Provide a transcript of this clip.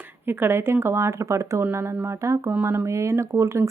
ఇక్కడైతే ఇంకా వాటర్ పడుతూ ఉన్నాను అనమాట. మనం ఏమైనా కూల్ డ్రింక్స్.